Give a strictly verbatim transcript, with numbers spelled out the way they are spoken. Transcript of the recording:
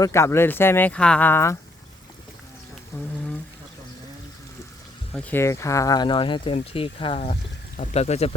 รถกลับเลยใช่ไหมคะ อืม โอเคค่ะ นอนให้เต็มที่ค่ะต่อไปก็จะไป